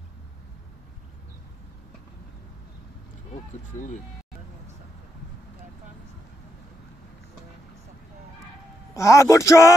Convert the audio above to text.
Oh, good fielding. Ah, good shot.